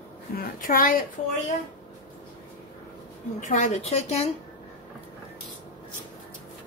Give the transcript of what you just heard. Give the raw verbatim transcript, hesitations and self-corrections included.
I'm gonna try it for you. I'm gonna try the chicken.